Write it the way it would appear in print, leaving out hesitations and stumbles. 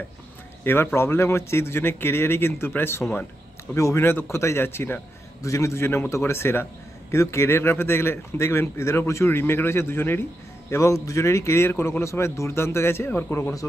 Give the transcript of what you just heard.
এবার প্রবলেম হচ্ছে এই দুজনের কেরিয়ারই কিন্তু প্রায় সমান। আমি অভিনয় দক্ষতায় যাচ্ছি না, দুজনে দুজনের মতো করে সেরা, কিন্তু কেরিয়ার গ্রাফে দেখলে দেখবেন এদেরও প্রচুর রিমেক রয়েছে দুজনেরই, এবং দুজনেরই কেরিয়ার কোনো কোনো সময় দুর্দান্ত গেছে, আবার কোনো কোনো সময়।